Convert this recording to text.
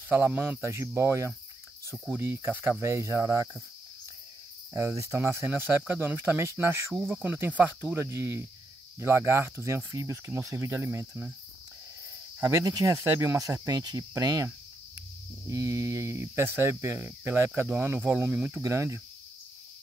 Salamanta, jiboia, sucuri, cascavéis, jararacas. Elas estão nascendo nessa época do ano, justamente na chuva, quando tem fartura de lagartos e anfíbios que vão servir de alimento, né? Às vezes a gente recebe uma serpente prenha e percebe pela época do ano um volume muito grande.